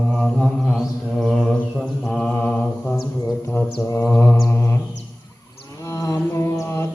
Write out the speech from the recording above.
Arahato sammāsambuddhassa. Namo